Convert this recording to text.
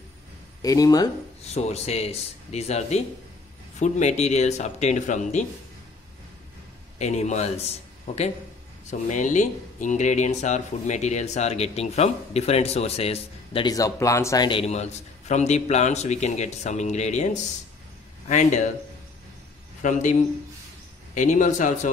animal sources. These are the food materials obtained from the animals. Okay, so mainly ingredients or food materials are getting from different sources, that is of plants and animals. From the plants we can get some ingredients, and from the animals also.